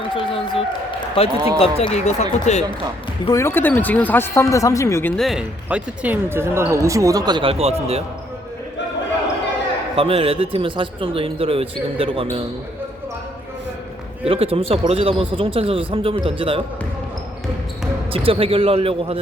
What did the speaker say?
영철 선수 화이트팀 갑자기 이거 4쿼터에 이거 이렇게 되면 지금 43대 36인데 화이트팀 제 생각에 55점까지 갈 것 같은데요. 반면 레드팀은 40점도 힘들어요. 지금대로 가면 이렇게 점수가 벌어지다 보면 서종찬 선수 3점을 던지나요? 직접 해결하려고 하는.